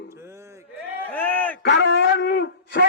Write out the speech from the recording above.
কারণ সেই